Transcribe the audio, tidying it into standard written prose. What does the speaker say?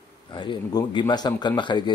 اهي نجيب مثلا مكالمة خارجية.